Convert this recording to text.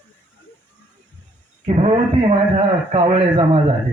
की भोवती माझ्या कावळे जमा झाले.